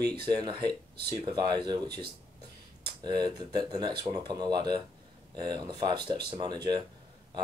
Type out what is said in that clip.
Weeks in, I hit supervisor, which is the next one up on the ladder, on the 5 steps to manager.